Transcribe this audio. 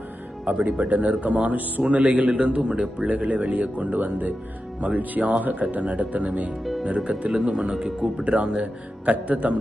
அப்படிப்பட்ட நெருக்கமான சூழ்நிலைகளிலிருந்து உம்முடைய பிள்ளைகளை வெளியே கொண்டு வந்து மகிழ்ச்சியாக கர்த்தர் நடத்தணுமே. நெருக்கத்திலிருந்து உம்மை நோக்கி கூப்பிடுறாங்க. கர்த்தர் தம்.